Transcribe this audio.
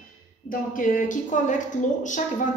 Donc, qui collecte l'eau chaque 20.